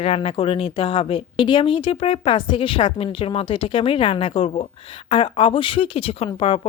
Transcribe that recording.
রান্না করে নিতে হবে। মিডিয়াম হিটে প্রায় 5 থেকে 7 মিনিটের মতো এটাকে আমি রান্না করব। আর অবশ্যই কিছুক্ষণ পর পর।